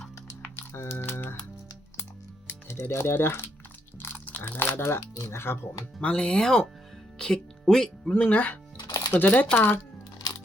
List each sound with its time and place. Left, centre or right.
0.5 s typing: left
2.5 s speech: left
4.9 s speech: left
6.0 s speech: centre
8.8 s music: left
9.1 s speech: left